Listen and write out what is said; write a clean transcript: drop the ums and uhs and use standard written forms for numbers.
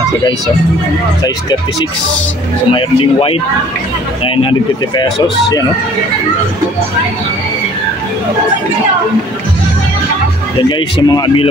So guys, oh, size 36. So mayroon ding white, 950 pesos. Yan, oh. Yan guys, sa mga available.